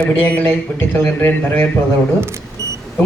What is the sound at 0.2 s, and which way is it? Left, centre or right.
Speech, left.